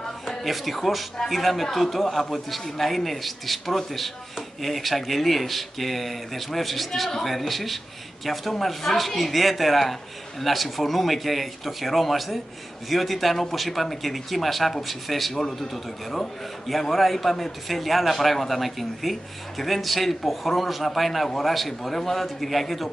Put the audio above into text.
Ευτυχώς είδαμε τούτο να είναι στις πρώτες εξαγγελίες και δεσμεύσεις της κυβέρνησης και αυτό μας βρίσκει ιδιαίτερα να συμφωνούμε και το χαιρόμαστε, διότι ήταν, όπως είπαμε, και δική μας άποψη θέση όλο τούτο τον καιρό. Η αγορά είπαμε ότι θέλει άλλα πράγματα να κινηθεί και δεν της έλειπε ο χρόνος να πάει να αγοράσει εμπορεύματα την Κυριακή το